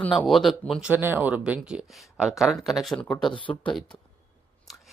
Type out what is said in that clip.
ಓದೋಕ್ಕೆ ಮುಂಚೆನೇ ಅವರು ಬೆಂಕಿ, ಅದು ಕರೆಂಟ್ ಕನೆಕ್ಷನ್ ಕೊಟ್ಟು ಅದು ಸುಟ್ಟೋಯ್ತು.